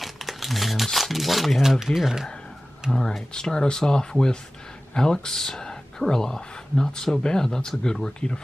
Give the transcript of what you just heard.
And see what we have here. All right, start us off with Alex Kirilloff. Not so bad. That's a good rookie to